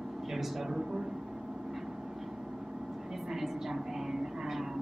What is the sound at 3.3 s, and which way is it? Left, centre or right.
Vehicle, centre.